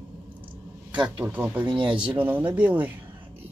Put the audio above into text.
Как только он поменяет зеленого на белый,